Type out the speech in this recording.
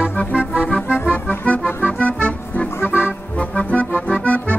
(no speech)